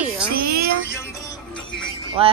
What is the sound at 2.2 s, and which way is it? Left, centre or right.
Speech, centre.